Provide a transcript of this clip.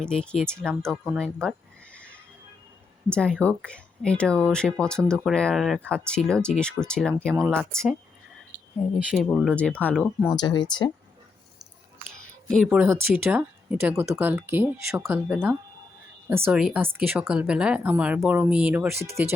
দেখিয়েছিলাম তখনও একবার। যাই হোক, এটাও সে পছন্দ করে আর খাচ্ছিল। জিজ্ঞেস করছিলাম কেমন লাগছে, সে বলল যে ভালো, মজা হয়েছে। এরপরে হচ্ছে এটা গতকালকে সকালবেলা, সরি আজকে সকালবেলায় আমার বড় মেয়ে ইউনিভার্সিটিতে।